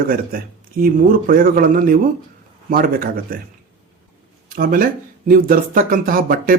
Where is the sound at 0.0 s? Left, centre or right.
Right.